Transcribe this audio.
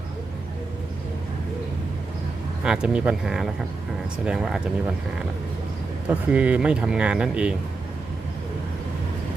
อาจจะมีปัญหาแล้วครับแสดงว่าอาจจะมีปัญหาแล้ว ก็คือไม่ทำงานนั่นเอง